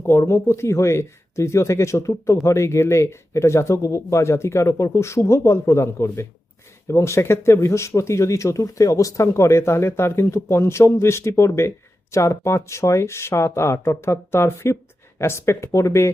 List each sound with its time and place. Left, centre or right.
0.0 s speech: left